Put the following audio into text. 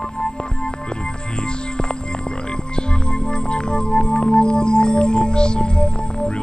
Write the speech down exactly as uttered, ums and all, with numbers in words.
Little piece we write to evoke some real.